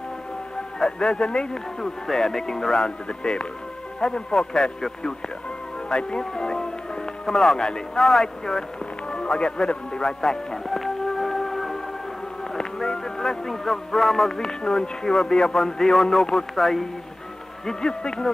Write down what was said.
There's a native soothsayer making the rounds of the table. Have him forecast your future. Might be interesting. Come along, Eileen. All right, Stuart. I'll get rid of him. Be right back, Kent. May the blessings of Brahma, Vishnu, and Shiva be upon thee, O noble Saeed. Did you signal